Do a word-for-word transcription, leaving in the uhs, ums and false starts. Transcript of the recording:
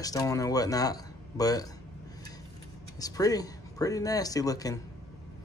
On and whatnot, but it's pretty, pretty nasty looking.